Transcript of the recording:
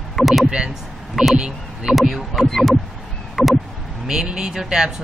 Reference, mailing, review और view. Mainly जो tabs.